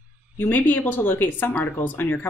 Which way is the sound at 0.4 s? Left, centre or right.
Left.